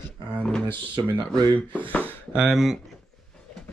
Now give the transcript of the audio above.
And then there's some in that room.